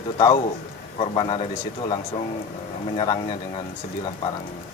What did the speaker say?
Itu tahu korban ada di situ, langsung menyerangnya dengan sebilah parang.